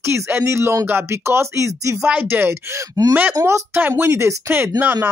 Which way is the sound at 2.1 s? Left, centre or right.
Right.